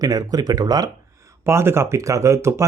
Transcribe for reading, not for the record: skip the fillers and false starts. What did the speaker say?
பின்னர் குறிப்பிட்டுள்ளார். பாதுகாப்பிற்காக துப்பாக்கி.